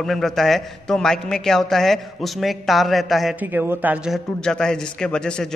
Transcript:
Problem रहता है। तो माइक में क्या होता है, उसमें एक तार रहता है, ठीक है, वो तार जो है टूट जाता है, जिसके वजह से जो